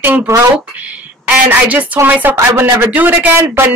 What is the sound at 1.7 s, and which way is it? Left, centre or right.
Speech, right.